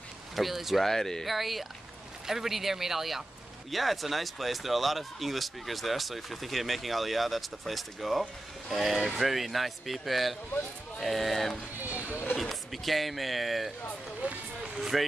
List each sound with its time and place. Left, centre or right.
0.4 s speech: centre
0.8 s speech: centre
1.2 s speech: centre
12.1 s speech: left
12.4 s speech: centre
14.2 s speech: right
14.8 s speech: centre